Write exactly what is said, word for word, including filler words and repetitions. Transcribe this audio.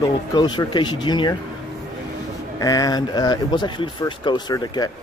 Little coaster, Casey Junior And uh, it was actually the first coaster that got.